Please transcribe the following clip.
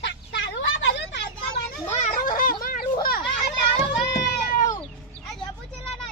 તારું આ બધું તારું. મારું હે, મારું હે. આ તારું. આ જપુ.